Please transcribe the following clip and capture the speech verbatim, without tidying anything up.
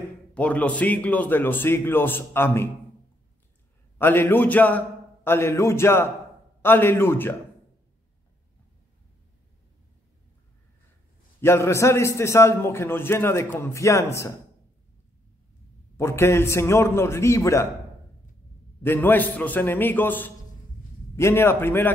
por los siglos de los siglos. Amén. Aleluya, aleluya, aleluya. Y al rezar este salmo que nos llena de confianza, porque el Señor nos libra de nuestros enemigos, viene la primera